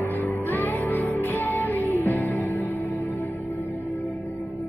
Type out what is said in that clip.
I will carry you.